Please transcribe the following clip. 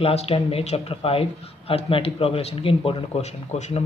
Class 10 में chapter 5 arithmetic progression के important question. Question.